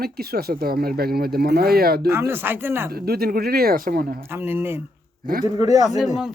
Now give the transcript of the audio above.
অনেক কিছু আছে তো আপনার ব্যাগের মধ্যে মনে হয়। আপনি চাইতেন না। 2-3 কোটি টাকা আছে মনে হয়। আপনি নেন। 2-3 কোটি আছে। আপনার মন।